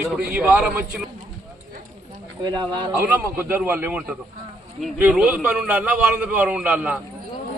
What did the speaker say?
ఇప్పుడు ఈ వారం వచ్చిన అవునమ్మా, కొందరు వాళ్ళు ఏమంటారు, మీరు రోజు పని ఉండాలన్నా వారం తప్పి వారం ఉండాలన్నా?